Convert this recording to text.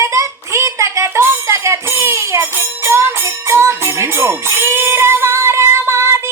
ധീതകതോം തകധീയ ധിത്തോം ധിത്തോം ധിമി ക്ഷീരവാരമാതി.